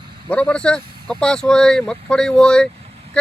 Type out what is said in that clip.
બરોબર છે? કપાસ હોય, મગફળી હોય.